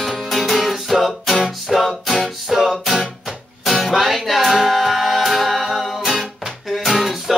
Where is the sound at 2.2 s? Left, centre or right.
Centre.